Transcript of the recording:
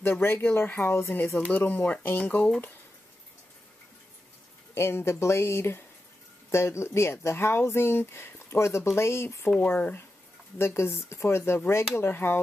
The regular housing is a little more angled, and the blade, the housing or the blade for the regular